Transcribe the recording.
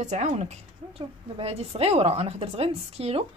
تعاونك، فهمتوا؟ دابا هذه صغيرة، أنا خدرت غير نص كيلو.